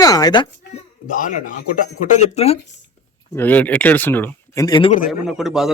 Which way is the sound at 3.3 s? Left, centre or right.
Centre.